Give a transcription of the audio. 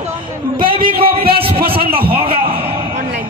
Baby को base पसंद होगा।